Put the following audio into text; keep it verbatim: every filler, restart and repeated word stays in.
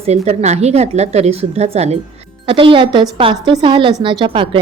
असेल तर नाही घातला तरी सुद्धा चालेल. आता यातच पाच ते सहा लसणाच्या पाकळ्या.